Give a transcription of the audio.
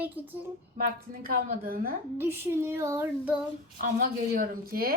İçin vaktinin kalmadığını düşünüyordum. Ama görüyorum ki.